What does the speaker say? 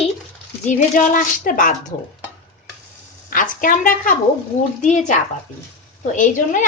জিভে জল আসতে বাধ্য। আজকে আমরা খাবো গুড় দিয়ে চাপাতি। তো এই জন্যই।